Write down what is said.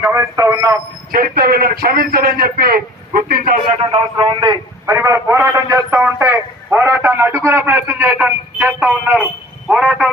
గమనిస్తా ఉన్నాం. చరిత్ర వీళ్ళని క్షమించదని చెప్పి గుర్తించాల్సినటువంటి అవసరం ఉంది. మరి వారు పోరాటం చేస్తా ఉంటే పోరాటాన్ని అడ్డుకునే ప్రయత్నం చేస్తా ఉన్నారు. పోరాటం.